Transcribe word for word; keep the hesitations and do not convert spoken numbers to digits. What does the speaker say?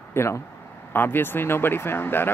You know, obviously nobody found that out.